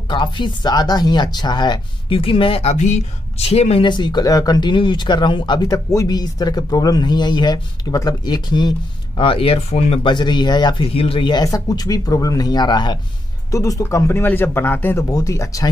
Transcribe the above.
काफ़ी ज़्यादा ही अच्छा है, क्योंकि मैं अभी 6 महीने से कंटिन्यू यूज कर रहा हूँ, अभी तक कोई भी इस तरह की प्रॉब्लम नहीं आई है कि मतलब एक ही ईयरफोन में बज रही है या फिर हिल रही है, ऐसा कुछ भी प्रॉब्लम नहीं आ रहा है। तो दोस्तों कंपनी वाले जब बनाते हैं तो बहुत ही अच्छा।